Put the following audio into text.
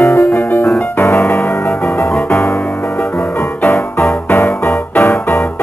(no speech)